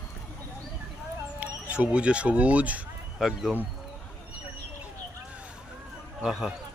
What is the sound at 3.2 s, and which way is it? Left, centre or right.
Speech, centre.